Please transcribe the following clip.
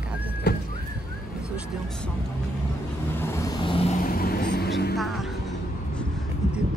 Casa. Hoje deu um sol tão lindo. O sol já tá.